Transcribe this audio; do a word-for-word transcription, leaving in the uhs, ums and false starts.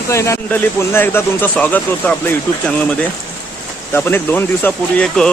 मंडळी, पुन्हा एकदा तुमचं स्वागत करतो आपल्या यूट्यूब चॅनलमध्ये. तर आपण एक दोन दिवसापूर्वी एक.